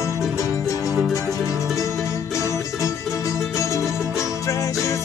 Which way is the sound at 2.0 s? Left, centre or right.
Left.